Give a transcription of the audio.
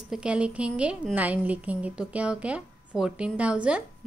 पे क्या लिखेंगे? 9 लिखेंगे। तो क्या हो गया? 14,000।